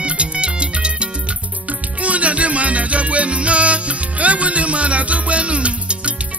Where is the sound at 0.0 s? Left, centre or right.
Right.